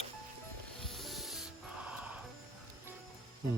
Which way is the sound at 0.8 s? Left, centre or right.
Centre.